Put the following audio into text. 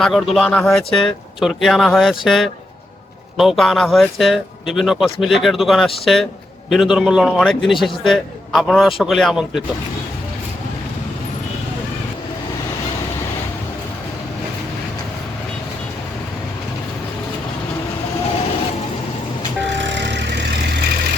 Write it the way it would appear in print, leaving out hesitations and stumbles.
নাগরদোলা আনা হয়েছে, চরকি আনা হয়েছে, নৌকা আনা হয়েছে, বিভিন্ন কসমেটিকের দোকান আসছে, বিনোদনমূলক অনেক জিনিস এসেছে। আপনারা সকলে আমন্ত্রিত।